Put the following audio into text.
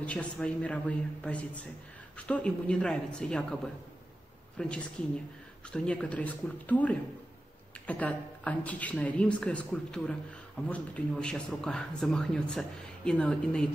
Сейчас свои мировые позиции. Что ему не нравится якобы Франческини, что некоторые скульптуры, это античная римская скульптура, а может быть, у него сейчас рука замахнется и на